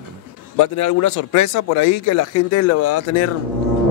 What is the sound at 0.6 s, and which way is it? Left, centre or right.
A man's voice, left.